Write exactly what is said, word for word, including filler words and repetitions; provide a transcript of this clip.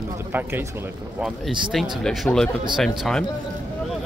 The back gates will open at one. Instinctively, it should all open at the same time.